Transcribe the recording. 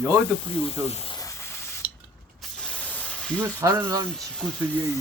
여기도 뿌리고 저 이거 사는 사람 짓고 소리야.